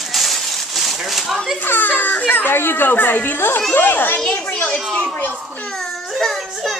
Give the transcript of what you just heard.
Oh, this is so cute. There you go, baby. Look, look. Gabriel, it's Gabriel's, please.